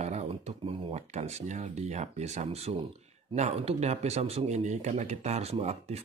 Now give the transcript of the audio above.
Cara untuk menguatkan sinyal di HP Samsung. Nah, untuk di HP Samsung ini karena kita harus mengaktifkan